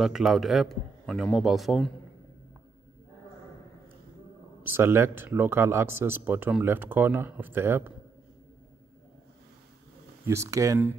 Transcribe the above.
Cloud app on your mobile phone. Select local access bottom left corner of the app. You scan